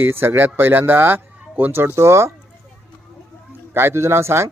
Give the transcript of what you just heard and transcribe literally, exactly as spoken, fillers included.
सगळ्यात पहिल्यांदा कोण चढतो? काय तुझं नाव सांग.